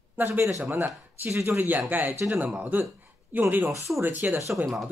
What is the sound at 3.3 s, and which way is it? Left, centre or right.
Speech, right.